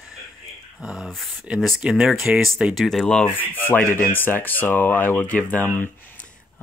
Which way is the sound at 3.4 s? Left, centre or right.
Left.